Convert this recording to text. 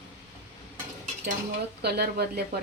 त्यामुळं कलर बदलेपर्यंत.